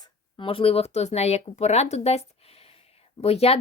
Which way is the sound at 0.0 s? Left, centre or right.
Left.